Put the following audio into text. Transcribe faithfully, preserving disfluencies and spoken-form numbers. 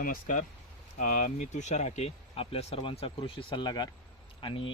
नमस्कार, अ, मी तुषार हाके, आपल्या सर्वांचा कृषी सल्लागार आणि.